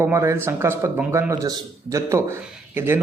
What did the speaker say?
રહેલ શંકાસ્પદ ભંગારનો જથ્થો કે જેનું